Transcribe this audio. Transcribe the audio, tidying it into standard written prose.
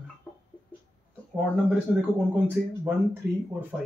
तो odd number इसमें देखो कौन कौन से, 1, 3 और 5।